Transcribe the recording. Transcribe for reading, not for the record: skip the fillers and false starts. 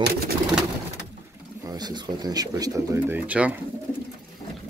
Hai să scoatem și pe ăștia doi de aici.